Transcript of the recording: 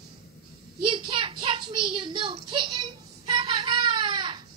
You can't catch me, you little kitten! Ha ha ha!